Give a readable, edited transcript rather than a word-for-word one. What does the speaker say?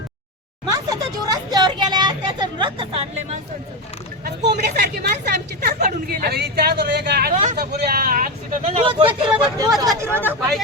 माणसाचा जीव रस्त्यावर गेलाय, आज त्याचं रक्त सांडलंय माणसांचं. आज कोंबड्यासारखी माणसं आमची तरफडून गेले. अरे, इथे एक 8 दिवसापूर्वी ॲक्सिडेंट. रोज गतिरोधक, रोज गतिरोधक.